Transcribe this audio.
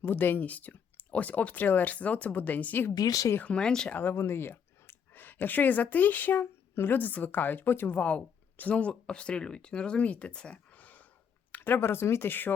Буденністю. Ось обстріли РСЗО – це буденність. Їх більше, їх менше, але вони є. Якщо є затишшя, ну, люди звикають, потім вау, знову обстрілюють. Не розумієте це. Треба розуміти, що